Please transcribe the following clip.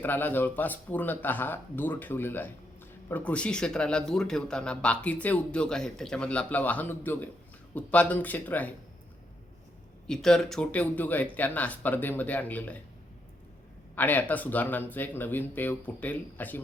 क्षेत्राला जवळपास पूर्णतः दूर ठेवलेलं आहे. पण कृषी क्षेत्राला दूर ठेवताना बाकीचे उद्योग आहेत, त्याच्यामधला आपला वाहन उद्योग आहे, उत्पादन क्षेत्र आहे, इतर छोटे उद्योग आहेत, त्यांना स्पर्धेमध्ये आणलेलं आहे. आणि आता सुधारणांचं एक नवीन पेव फुटेल अशी.